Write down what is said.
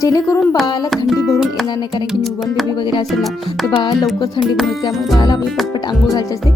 जेणेकरून बाळाला थंडी भरून येणार नाही, कारण की न्यूबॉर्न बेबी वगैरे असेल ना तर बाळाला लवकर थंडी भरून, त्यामुळे बाळाला आपल्याला पटपट आंघोळ घालायची असते.